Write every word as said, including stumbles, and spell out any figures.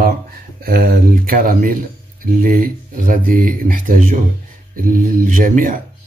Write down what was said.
الكراميل اللي غادي نحتاجوه للجميع.